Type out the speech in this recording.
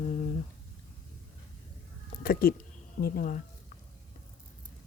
สะกิดนิดนึงนะ